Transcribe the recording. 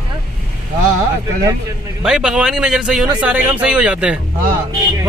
हाँ, कल हम भाई भगवान की नजर सही हो ना, सारे काम सही हो जाते हैं। हाँ।